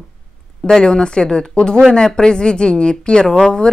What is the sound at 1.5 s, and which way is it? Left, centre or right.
A woman's voice, left.